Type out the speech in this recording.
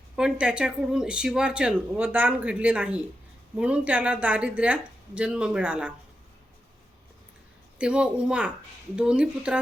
पण त्याच्याकडून शिवार्चन व दान घडले नाही, म्हणून त्याला दारिद्र्यात जन्म मिळाला. तेव्हा उमा दोन्ही पुत्रां.